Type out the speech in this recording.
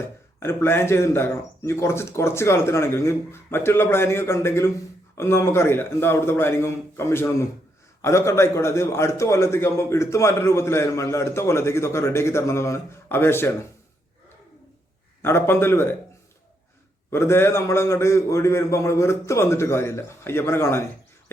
അതിന് പ്ലാൻ ചെയ്തുണ്ടാക്കണം. ഇനി കുറച്ച് കുറച്ച് കാലത്തിനാണെങ്കിലും ഇനി മറ്റുള്ള പ്ലാനിങ് ഒക്കെ ഉണ്ടെങ്കിലും ഒന്നും നമുക്കറിയില്ല എന്താ അവിടുത്തെ പ്ലാനിങ്ങും കമ്മീഷനൊന്നും. അതൊക്കെ ഉണ്ടായിക്കോട്ടെ. അത് അടുത്ത കൊല്ലത്തേക്ക് ആകുമ്പോൾ എടുത്തു മാറ്റുന്ന രൂപത്തിലായാലും വേണ്ട, അടുത്ത കൊല്ലത്തേക്ക് ഇതൊക്കെ റെഡിയാക്കി തരണം എന്നുള്ളതാണ് അപേക്ഷയാണ്. നടപ്പന്തൽ വരെ വെറുതെ നമ്മളങ്ങോട്ട് ഓടി വരുമ്പോൾ നമ്മൾ വെറുത്ത് വന്നിട്ട് കാര്യമില്ല അയ്യപ്പനെ കാണാനേ.